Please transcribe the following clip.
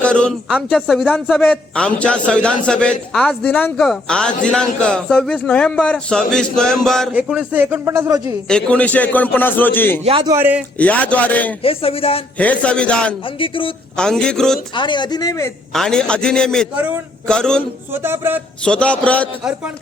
करून आमच्या संविधान सभेत आमच्या संविधान सभेत आज दिनांक आज दिनांक 26 नोव्हेंबर 26 नोव्हेंबर 1949 रोजी 1949 रोजी याद्वारे याद्वारे हे संविधान हे संविधान अंगीकृत अंगीकृत आणि अधिनियमित आणि अधिनियमित करून करून स्वतःप्रत स्वतःप्रत अर्पण.